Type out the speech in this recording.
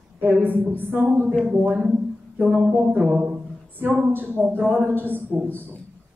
É a expulsão do demônio que eu não controlo. Se eu não te controlo, eu te expulso.